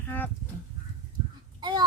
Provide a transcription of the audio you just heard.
ครับ